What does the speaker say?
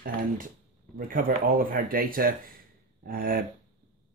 and recover all of her data.